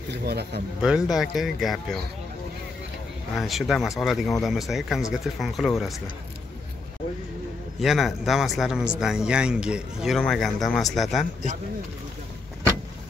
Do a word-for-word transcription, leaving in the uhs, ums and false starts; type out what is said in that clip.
Telefon raqami. Bo'ldi aka, gap yo'q. Mana shu Damas oladigan odam bo'lsa, akamizga telefon qilaverasizlar. Yana Damaslarimizdan yangi yurmagan Damaslardan.